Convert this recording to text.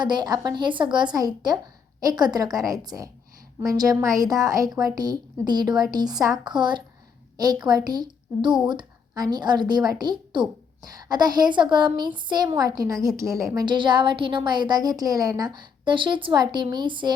मध्ये आपण हे सगळं साहित्य एकत्र करायचं आहे. म्हणजे मैदा 1 वाटी, 1.5 वाटी साखर, 1 वाटी दूध आणि अर्धी वाटी तूप. आता हे सगळं मी सेम वाटीनं घेतलेलं आहे, म्हणजे ज्या वाटीनं मैदा घेतलेला आहे ना तशीच वाटी मी सेम.